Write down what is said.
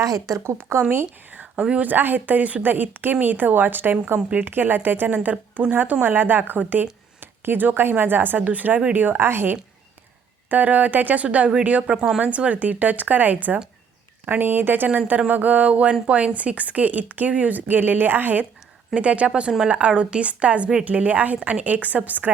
आहेत. तर खूप कमी व्ह्यूज आहेत, तरीसुद्धा इतके मी इथं watch time complete केला. त्याच्यानंतर पुन्हा तुम्हाला दाखवते की जो काही माझा असा दुसरा व्हिडिओ आहे, तर त्याच्यासुद्धा व्हिडिओ परफॉर्मन्सवरती टच करायचं आणि त्याच्यानंतर मग 1.6K इतके व्ह्यूज गेलेले आहेत आणि त्याच्यापासून मला 38 तास भेटलेले आहेत आणि एक सबस्क्राईब.